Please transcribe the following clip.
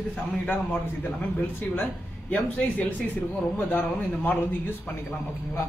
செம்ம நீட்டான மாடல்ஸ் இது எல்லாமே. Bell ஸ்லீவ்ல M size L size இருக்கும். ரொம்ப தாராளமாக இந்த மாடல் வந்து யூஸ் பண்ணிக்கலாம், ஓகேங்களா?